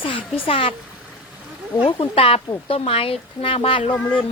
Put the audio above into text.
ศาจปีศาจ โอ้คุณตาปลูกต้นไม้หน้าบ้านร่มรื่น